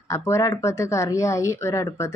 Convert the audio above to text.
അപ്പോൾ ഒരടുപ്പത്ത് കറിയായി, ഒരടുപ്പത്ത്.